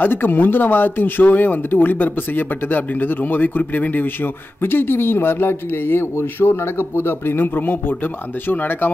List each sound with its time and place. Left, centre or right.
0.0 s a man's voice: left